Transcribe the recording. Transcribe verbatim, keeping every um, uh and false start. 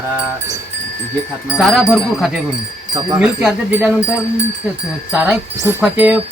जे खात चारा भरपूर खाते पण मिल्क चार्जर दिल्यानंतर चारा खूप खाते.